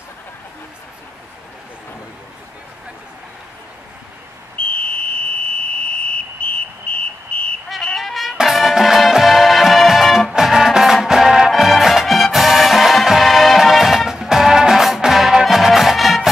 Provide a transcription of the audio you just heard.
(no speech)